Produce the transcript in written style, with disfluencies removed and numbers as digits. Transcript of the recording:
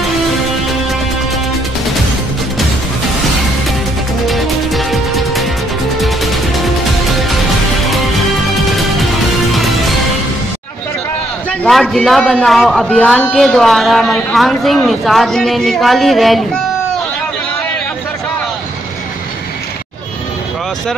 जिला बनाओ अभियान के द्वारा मलखान सिंह निषाद ने निकाली रैली। सर।